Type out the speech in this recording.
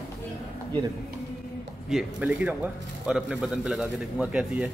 ये देखो, ये मैं लेके जाऊंगा और अपने बदन पे लगा के देखूंगा कैसी है।